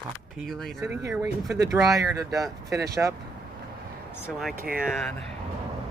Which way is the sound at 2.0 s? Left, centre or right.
Centre.